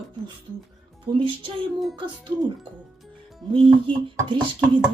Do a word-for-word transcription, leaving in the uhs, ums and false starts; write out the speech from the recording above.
Капусту поміщаємо у каструльку. Ми її трішки.